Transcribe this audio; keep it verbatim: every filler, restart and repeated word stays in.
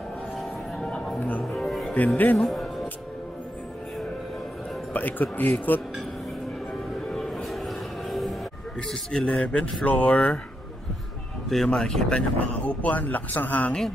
Ano, tindi, no? Paikot-ikot. This is eleventh floor. Ito yung makikita niyo mga upuan. Lakas ng hangin.